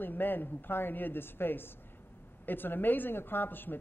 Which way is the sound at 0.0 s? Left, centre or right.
Left.